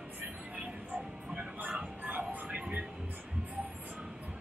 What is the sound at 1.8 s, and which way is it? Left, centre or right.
Music, right.